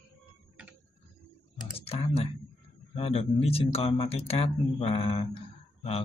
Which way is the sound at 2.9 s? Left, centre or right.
Left.